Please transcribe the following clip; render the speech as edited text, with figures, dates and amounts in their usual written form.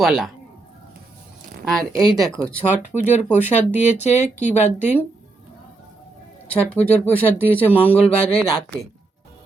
কলা। আর এই দেখো ছট পুজোর প্রসাদ দিয়েছে কি বার দিন? ছট পুজোর প্রসাদ দিয়েছে মঙ্গলবারে রাতে।